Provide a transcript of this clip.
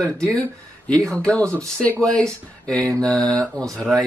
Ado, hier gaan klim ons op Segways en ons ry.